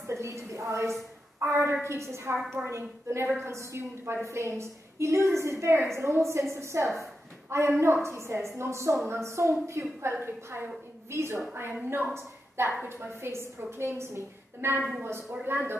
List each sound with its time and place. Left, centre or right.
0.0 s a sound: right
1.4 s a woman's voice: right
10.1 s a woman's voice: right
11.8 s a woman's voice: right
12.1 s a woman's voice: right